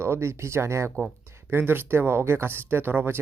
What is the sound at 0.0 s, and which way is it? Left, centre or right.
Speech, right.